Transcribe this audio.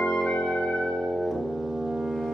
(no speech)